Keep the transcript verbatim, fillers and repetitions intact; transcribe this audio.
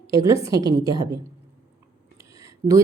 এগুলো সেঁকে নিতে হবে। দুই।